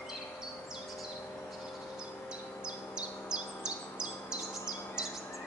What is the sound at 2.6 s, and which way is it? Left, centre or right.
Bird, centre.